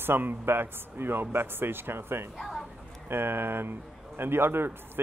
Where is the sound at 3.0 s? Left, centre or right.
Right.